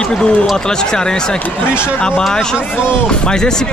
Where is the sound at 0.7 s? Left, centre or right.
Centre.